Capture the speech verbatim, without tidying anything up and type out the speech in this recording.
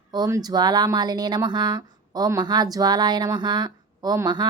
ఓం జ్వాలామాలినే నమః. ఓం మహాజ్వాలాయ నమః. ఓం మహా.